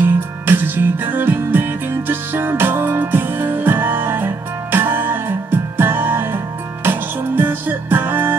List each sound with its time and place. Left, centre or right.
0.0 s music: right